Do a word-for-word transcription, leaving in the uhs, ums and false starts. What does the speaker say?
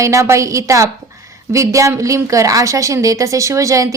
मैनाबाई इताप, विद्या लिमकर, आशा शिंदे तसेच शिवजयंती.